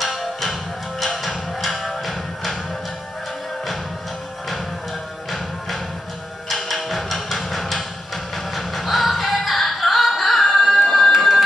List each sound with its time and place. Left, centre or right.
0.0 s music: centre
6.5 s music: centre
11.1 s a sound: centre